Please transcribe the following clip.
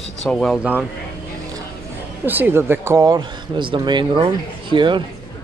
It's so well done. You see the decor. There's the main room here.